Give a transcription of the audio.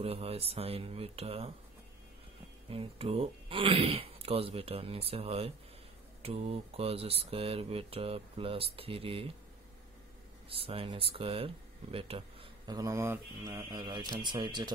হয় sine beta into cos beta, নিচে হয় two cos square beta plus three sine square beta। এখন আমার right hand side যেটা।